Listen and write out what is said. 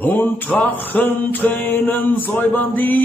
Und Drachentränen säubern die.